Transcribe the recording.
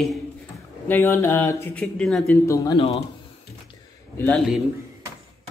Ngayon, check din natin tong ano, ilalim.